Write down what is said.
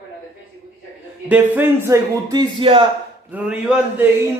Defensa y Justicia, rival de.